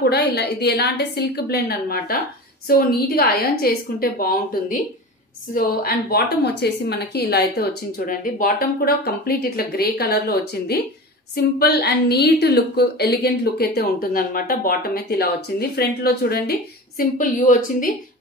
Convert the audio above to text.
కూడా ఇలా, ఇది ఎలా అంటే సిల్క్ బ్లెండ్ అన్నమాట. సో నీట్ గా అయర్న్ చేసుకుంటే బాగుంటుంది. So and bottom వచ్చేసి మనకి ఇలా అయితే వచ్చింది చూడండి. బాటమ్ కూడా కంప్లీట్ ఇట్లా గ్రే కలర్ లో వచ్చింది. Simple and neat look, elegant look అయితే ఉంటుంది అనమాట. బాటమ్ అయితే ఇలా వచ్చింది. ఫ్రంట్ లో చూడండి సింపుల్ you వచ్చింది.